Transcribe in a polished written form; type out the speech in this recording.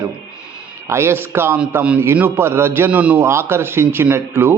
అయస్కాంతం ఇనుప రజనును ఆకర్షించినట్లు.